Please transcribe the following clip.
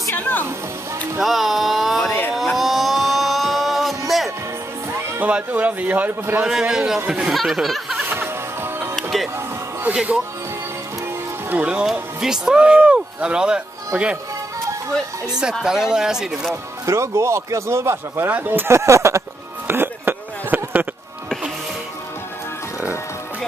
Ja, ned! Nå veit du hvordan vi har det på fredagskvelden. Ok, gå. Rolig nå. Hvis du Det er bra, det. Ok. Sett deg ned når jeg sier ifra. Prøv å gå akkurat som du bæsja på deg. Nå.